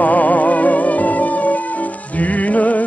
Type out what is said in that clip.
D'une